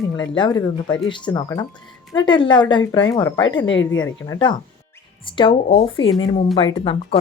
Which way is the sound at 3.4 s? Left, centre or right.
Left.